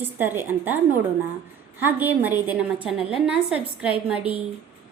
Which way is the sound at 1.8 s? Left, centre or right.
Centre.